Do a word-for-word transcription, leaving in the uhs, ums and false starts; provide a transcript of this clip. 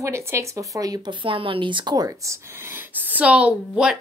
What it takes before you perform on these courts. So what